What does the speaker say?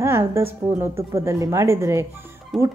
ಅರ್ಧ ಸ್ಪೂನು ತುಪ್ಪದಲ್ಲಿ ಮಾಡಿದರೆ ಊಟ.